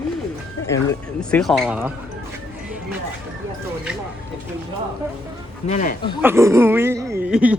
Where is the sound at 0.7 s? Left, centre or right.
Centre.